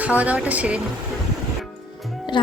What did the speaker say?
খাওয়া দাওয়াটা সেরে নিই।